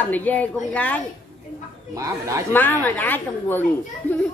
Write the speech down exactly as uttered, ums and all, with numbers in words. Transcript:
Mày dê con gái. Má mà đá má mà đá trong quần.